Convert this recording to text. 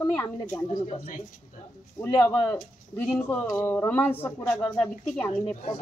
एकदमै हामीले ध्यान दिनुपर्छ। उसले अब 2 दिनको रोमान्स कुरा गर्दा बित्तिकै हामीले।